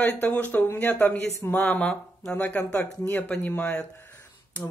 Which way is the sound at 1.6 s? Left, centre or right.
Centre.